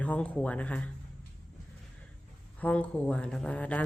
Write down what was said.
ห้องครัวนะคะ ห้องครัวแล้วก็ด้าน